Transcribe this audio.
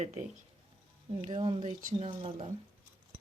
Dedik. Şimdi onu da içine alalım.